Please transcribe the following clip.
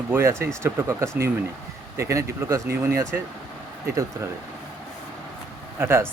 বই আছে streptococcus pneumoniae, তো এখানে ডিপ্লোকক্কাস নিউমোনি আছে, এটা উত্তর হবে। 28।